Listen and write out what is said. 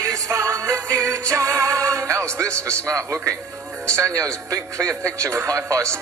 From the future. How's this for smart looking? Sanyo's big clear picture with hi-fi.